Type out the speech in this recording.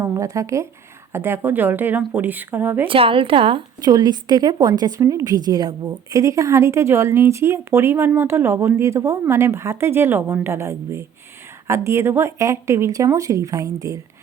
নোংরা থাকে। আর দেখো জলটা এরকম পরিষ্কার হবে। চালটা 40 থেকে 50 মিনিট ভিজিয়ে রাখবো। এদিকে হাঁড়িতে জল নিয়েছি, পরিমাণ মতো লবণ দিয়ে দেবো, মানে ভাতে যে লবণটা লাগবে। আর দিয়ে দেবো 1 টেবিল চামচ রিফাইন তেল।